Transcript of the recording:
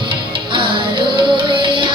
আলোয়।